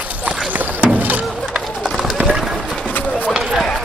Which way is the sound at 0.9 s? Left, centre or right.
Right.